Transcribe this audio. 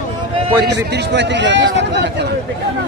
30-35 হাজার টাকা।